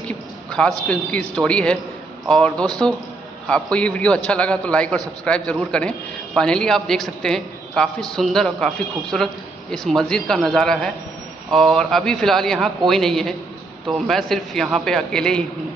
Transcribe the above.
की खास फिल्म की स्टोरी है। और दोस्तों, आपको ये वीडियो अच्छा लगा तो लाइक और सब्सक्राइब ज़रूर करें। फाइनली आप देख सकते हैं काफ़ी सुंदर और काफ़ी खूबसूरत इस मस्जिद का नज़ारा है। और अभी फ़िलहाल यहाँ कोई नहीं है, तो मैं सिर्फ यहाँ पे अकेले ही हूँ।